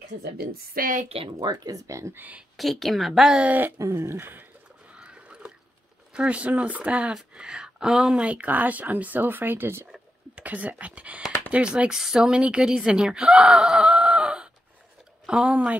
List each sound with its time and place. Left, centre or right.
1.4 s speech: right
2.1 s speech: right
2.5 s a woman's voice: centre
3.4 s speech: right
3.7 s speech: right
4.8 s rowboat: centre
6.1 s speech: centre